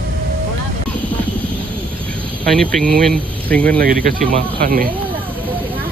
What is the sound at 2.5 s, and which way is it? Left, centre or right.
Speech, centre.